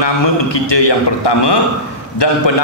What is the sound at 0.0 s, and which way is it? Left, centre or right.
A man's voice, left.